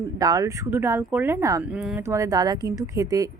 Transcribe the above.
ডাল শুধু ডাল করলে না তোমাদের দাদা কিন্তু খেতে।